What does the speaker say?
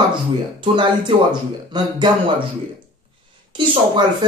W ap jwe a, tonalite w ap jwe a, nan gam w ap jwe a. Kisa w pral fè?